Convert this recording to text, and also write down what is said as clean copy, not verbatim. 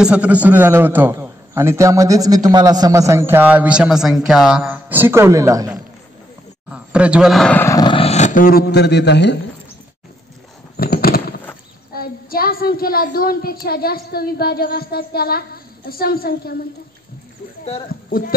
सत्र सुरू झालं होतं आणि त्यामध्येच मी तुम्हाला समसंख्या, विषमसंख्या शिकवलेलं आहे. प्रज्वल तोर उत्तर देत आहे. ज्या संख्येला दोन पेक्षा जास्त विभाजक असतात त्याला समसंख्या म्हणतात. उत्तर.